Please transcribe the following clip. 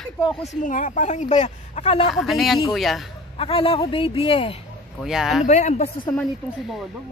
Focus mo nga, parang iba yan. Akala ko baby. Ano yan, kuya? Akala ko baby eh. Kuya. Ano ba yan? Ang bastos naman itong si Lolo.